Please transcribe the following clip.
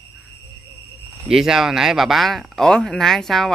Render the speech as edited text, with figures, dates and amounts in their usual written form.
Vậy sao hồi nãy bà bá? Ủa anh hai sao?